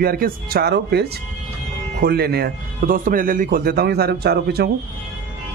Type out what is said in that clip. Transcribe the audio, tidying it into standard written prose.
के चारों पेज खोल लेने हैं। तो दोस्तों मैं जल्दी जल्दी खोल देता हूँ ये सारे चारों पेजों को।